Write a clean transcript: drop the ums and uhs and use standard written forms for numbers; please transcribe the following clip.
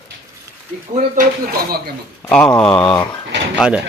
ഇക്കൂരത്തോട്ടിൽ ഫാമാക്കി നമുക്ക്. ആ, അതന്നെ.